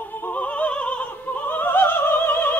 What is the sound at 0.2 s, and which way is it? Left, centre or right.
Opera, left.